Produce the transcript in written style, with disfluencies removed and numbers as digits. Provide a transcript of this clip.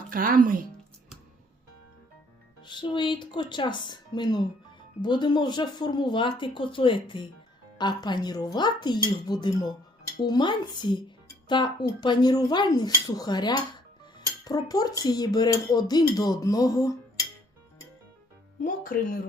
Смаками. Швидко час минув. Будемо вже формувати котлети, а панірувати їх будемо у манці та у панірувальних сухарях. Пропорції беремо один до одного. Мокрими.